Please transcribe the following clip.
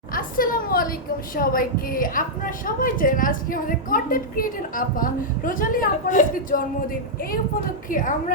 আসসালামু আলাইকুম সবাইকে। আপনারা সবাই জানেন আজকে আমাদের কন্টেন্ট ক্রিয়েটর আপা রোজালি আপার আজকে জন্মদিন। এই উপলক্ষে আমরা